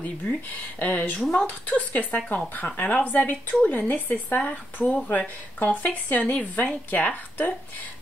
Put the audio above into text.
Début, je vous montre tout ce que ça comprend. Alors, vous avez tout le nécessaire pour confectionner 20 cartes.